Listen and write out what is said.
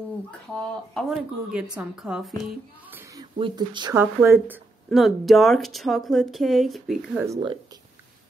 I want to go get some coffee with the chocolate, no, dark chocolate cake, because like.